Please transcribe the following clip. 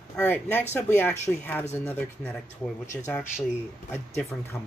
Alright, next up we actually have is another Kinetic toy, which is actually a different company.